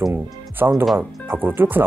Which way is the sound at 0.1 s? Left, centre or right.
Right.